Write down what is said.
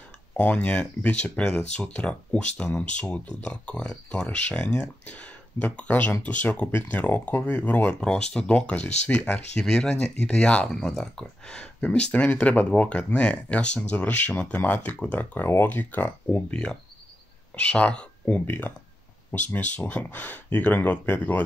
Biće predat sutra Ustavnom sudu, dakle, to rešenje. Da kažem, tu su jako bitni rokovi, vrlo je prosto, dokazi svi, arhiviranje ide javno, dakle. Vi mislite, meni treba advokat? Ne, ja sam završio matematiku, dakle, logika ubija, šah ubija, u smislu, igram ga od 5 godina.